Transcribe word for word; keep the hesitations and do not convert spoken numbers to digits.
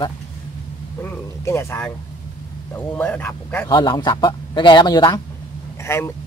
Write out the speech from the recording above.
Cái nhà sàn đủ mới đập một cái. Thôi là không sập á. Cái ghe đó bao nhiêu tấn? Hai.